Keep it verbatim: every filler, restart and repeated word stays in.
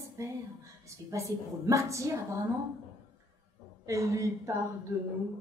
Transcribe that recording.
Père. Elle se fait passer pour une martyre, apparemment. Elle lui parle de nous.